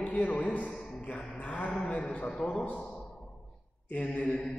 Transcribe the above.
Quiero es ganármelos a todos en el